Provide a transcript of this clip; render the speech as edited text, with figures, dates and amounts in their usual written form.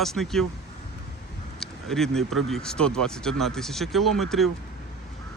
Власників. Рідний пробіг 121 тисяча кілометрів.